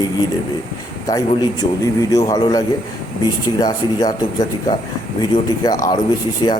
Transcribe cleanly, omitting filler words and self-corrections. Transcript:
এগিয়ে নেবে। তাই বলি, যদি ভিডিও ভালো লাগে বৃশ্চিক রাশির জাতক জাতিকা ভিডিওটিকে আরও বেশি শেয়ার।